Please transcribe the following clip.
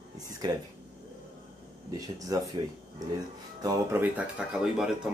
E se inscreve. Deixa o desafio aí, beleza? Então eu vou aproveitar que tá calor e bora tomar.